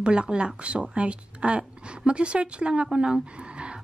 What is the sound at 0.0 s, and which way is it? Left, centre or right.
A woman's voice, right.